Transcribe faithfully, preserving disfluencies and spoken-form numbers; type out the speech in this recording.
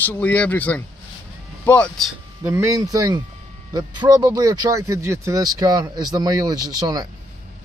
Absolutely everything. But the main thing that probably attracted you to this car is the mileage that's on it.